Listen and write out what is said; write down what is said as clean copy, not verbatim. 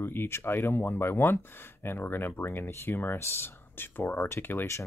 Each item one by one, and we're going to bring in the humerus for articulation.